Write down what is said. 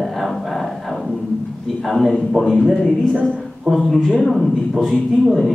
A una disponibilidad de divisas, construyeron un dispositivo de